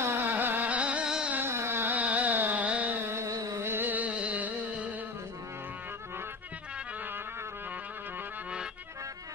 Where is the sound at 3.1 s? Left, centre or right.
Right.